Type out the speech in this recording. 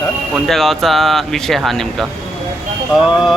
कोणत्या गावाचा विषय हा नेमका?